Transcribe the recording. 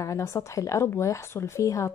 على سطح الأرض ويحصل فيها.